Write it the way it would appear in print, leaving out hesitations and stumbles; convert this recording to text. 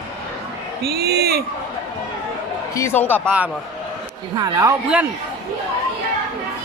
พี่ พี่ส่งกลับบ้านวะ ชิบหายแล้วเพื่อน